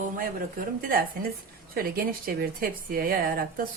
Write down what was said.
Soğumaya bırakıyorum. Dilerseniz şöyle genişçe bir tepsiye yayarak da.